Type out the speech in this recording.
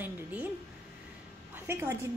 Blend it in. I think I did.